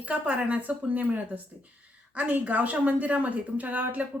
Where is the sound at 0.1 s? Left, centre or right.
Centre.